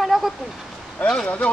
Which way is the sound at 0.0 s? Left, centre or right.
Centre.